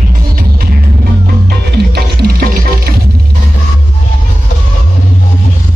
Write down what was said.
(no speech)